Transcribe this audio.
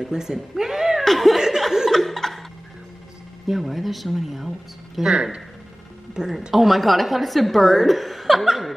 Like, listen. Yeah, why are there so many owls? Bird. Bird. Oh my god, I thought it said bird. Bird.